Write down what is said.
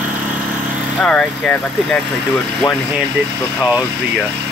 Alright guys, I couldn't actually do it one-handed because the